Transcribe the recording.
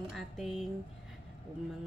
Ating mga